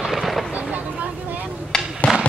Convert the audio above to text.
Ça, on va faire.